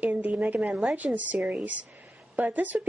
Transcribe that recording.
In the Mega Man Legends series, but this would be